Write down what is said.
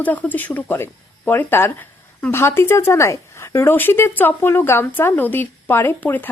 খোঁজাখুঁজি শুরু করেন। পরে তার ভাতিজা জানায়, রশিদের চপ্পল ও গামছা নদীর পাড়ে পড়ে।